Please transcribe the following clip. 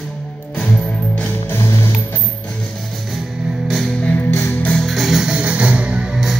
(no speech)